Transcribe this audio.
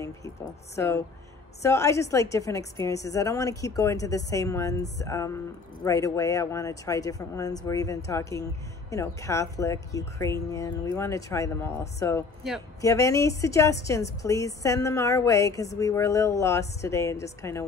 People. So I just like different experiences. I don't want to keep going to the same ones right away. I want to try different ones. We're even talking, you know, Catholic, Ukrainian. We want to try them all. So if you have any suggestions, please send them our way, because we were a little lost today and just kind of